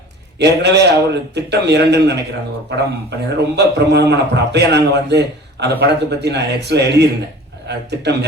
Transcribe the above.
ஏற்கனவே அவர் திட்டம் 2ன்னு நினைக்கிறேன், அந்த ஒரு படம் பண்ணியிருந்தார். ரொம்ப பிரமாதமான படம். அப்பயே நாங்கள் வந்து அந்த படத்தை பற்றி நான் எக்ஸில் எழுதியிருந்தேன், திட்டம்.